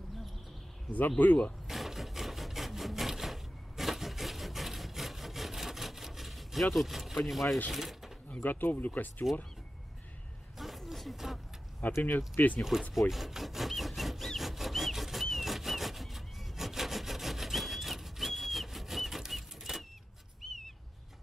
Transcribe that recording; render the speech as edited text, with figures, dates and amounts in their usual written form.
Забыла. Я тут, понимаешь ли, готовлю костер. Послушай, папа. А ты мне песни хоть спой.